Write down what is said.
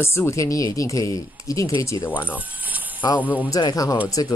15天你也一定可以解得完哦。好，我们再来看哈，这个。